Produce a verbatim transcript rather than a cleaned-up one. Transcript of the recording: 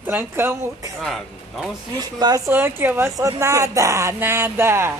Trancamos. Ah, dá um susto, né? Passou aqui, passou nada, nada.